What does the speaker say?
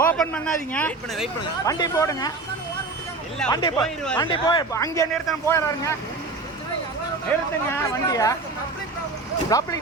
Open பண்ணாதீங்க. Wait பண்ணு, wait பண்ணுங்க. வண்டி போடுங்க. வண்டி போய் அங்கே நிறுத்தணும், போயிடாருங்க. நிறுத்துங்க வண்டியை. பப்ளிக்.